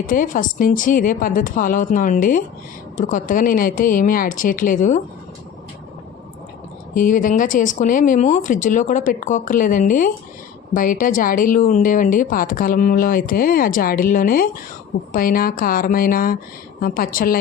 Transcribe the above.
అయితే ఫస్ట్ నుంచి ఇదే పద్ధతి ఫాలో అవుతున్నామండి. ఇప్పుడు కొత్తగా నేనైతే ఏమీ యాడ్ చేయట్లేదు. ఈ విధంగా చేసుకునే మేము ఫ్రిడ్జ్లో కూడా పెట్టుకోక్కర్లేదండి. బయట జాడీలు ఉండేవండి పాతకాలంలో అయితే. ఆ జాడీల్లోనే ఉప్పైనా కారమైనా పచ్చళ్ళు.